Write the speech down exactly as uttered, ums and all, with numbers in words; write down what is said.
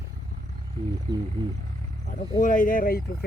ಹ್ಞೂ ಹ್ಞೂ ಹ್ಞೂ ಅನುಕೂಲ ಇದೆ ರೈತರು.